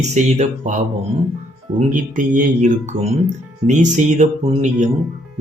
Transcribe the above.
செய்த பாவம் உங்கிட்டேயே இருக்கும், நீ செய்த புண்ணியம்.